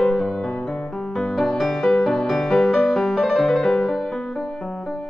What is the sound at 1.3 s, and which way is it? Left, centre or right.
Music, centre.